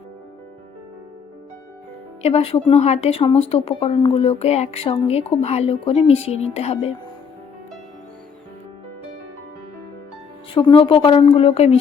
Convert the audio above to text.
এবার শুকনো হাতে সমস্ত উপকরণগুলোকে একসঙ্গে খুব ভালো করে মিশিয়ে নিতে হবে। শুকনো উপকরণগুলোকে।